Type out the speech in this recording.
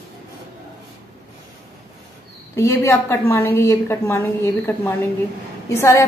तो ये भी आप कट मारेंगे, ये भी कट मारेंगे, ये भी कट मारेंगे, ये सारे।